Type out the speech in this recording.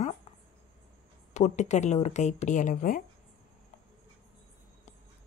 பொட்டுக்கடலை ஒரு கைப்பிடி அளவு.